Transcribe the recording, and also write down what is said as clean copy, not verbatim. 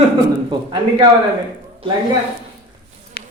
పో. అన్ని కావాలండి లంగా.